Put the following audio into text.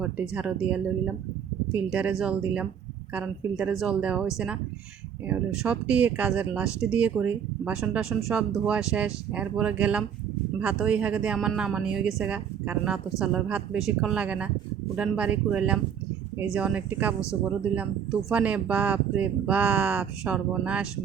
ঘরটি ঝাড়ু দিয়ে লইলাম, ফিল্টারে জল দিলাম, কারণ ফিল্টারে জল দেওয়া হয়েছে না। এবারে সবটি কাজের লাস্টে দিয়ে করি। বাসন টাসন সব ধোয়া শেষ। এরপরে গেলাম ভাতও ইহাকে দিয়ে আমার নামানি হয়ে গেছে গা, কারণ আতপ চালের ভাত বেশিক্ষণ লাগে না। উঠান বাড়ি কুড়াইলাম, এই যে অনেকটি কাপড় চোপড়ও দিলাম। তুফানে বাপ রে বাপ, সর্বনাশ।